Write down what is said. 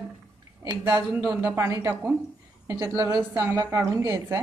एकदा अजून दोनदा पाणी टाकून याच्यातला रस चांगला काढून घ्यायचा आहे.